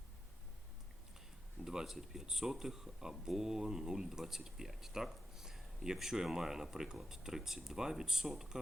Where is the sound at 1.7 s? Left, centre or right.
Centre.